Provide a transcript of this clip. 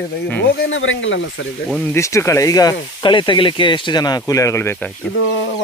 ರೋಗನೇ ಬರಂಗಿಲ್ಲಲ್ಲ sir ಇದು. ಒಂದಿಷ್ಟು ಕಳೆ. ಈಗ ಕಳೆ ತೆಗಿಲಿಕ್ಕೆ ಎಷ್ಟು ಜನ ಕೂಲಿಯಾಳುಗಳು ಬೇಕಾಯ್ತು? ಇದು.